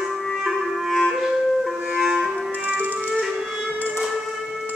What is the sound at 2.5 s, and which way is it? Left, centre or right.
Music, right.